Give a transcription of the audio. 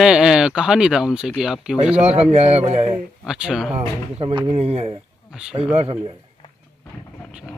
कहा नहीं था उनसे कि आप क्यों कई बार समझाया बजाया। अच्छा। हाँ, उनको समझ में नहीं आया। अच्छा। कई बार समझाया। अच्छा।